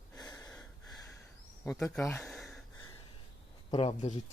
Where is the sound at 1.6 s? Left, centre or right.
Centre.